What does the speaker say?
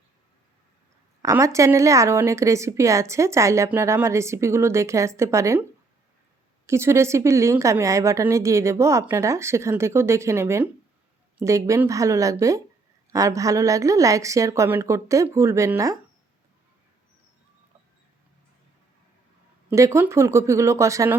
আমার চ্যানেলে আরও অনেক রেসিপি আছে, চাইলে আপনারা আমার রেসিপিগুলো দেখে আসতে পারেন। কিছু রেসিপির লিঙ্ক আমি আই বাটনে দিয়ে দেব, আপনারা সেখান থেকেও দেখে নেবেন, দেখবেন ভালো লাগবে। আর ভালো লাগলে like, share, comment করতে ভুলবেন না। দেখুন ফুলকপিগুলো কষানো।